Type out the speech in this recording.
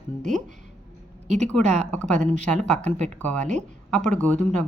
ఉంది. ఇది కూడా ఒక 10 నిమిషాలు పక్కన పెట్టుకోవాలి. అప్పుడు గోధుమ రవ్వ.